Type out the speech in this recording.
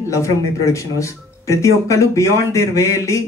Love from my production house. ప్రతి ఒక్కరు beyond their వే వెళ్ళి.